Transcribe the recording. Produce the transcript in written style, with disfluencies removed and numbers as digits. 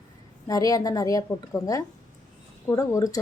நிறையா இருந்தால் நிறையா போட்டுக்கோங்க. கூட ஒரு.